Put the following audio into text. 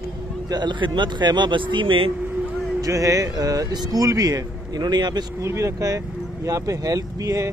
कि अल खिदमत खैमा बस्ती में जो है स्कूल भी है, इन्होंने यहाँ पे स्कूल भी रखा है, यहाँ पे हेल्थ भी है।